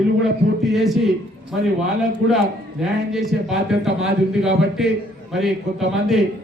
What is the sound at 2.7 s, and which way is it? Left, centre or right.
A man's voice, centre.